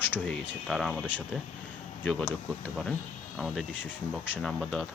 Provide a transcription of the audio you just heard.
নষ্ট হয়ে গেছে, তারা আমাদের সাথে যোগাযোগ করতে পারেন। আমাদের ডিসক্রিপশন বক্সে নাম্বার দেওয়া।